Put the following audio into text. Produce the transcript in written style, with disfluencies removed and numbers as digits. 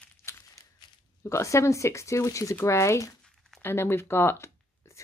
We've got 762, which is a grey, and then we've got